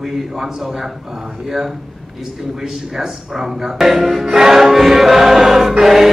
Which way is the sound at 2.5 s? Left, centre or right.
Centre.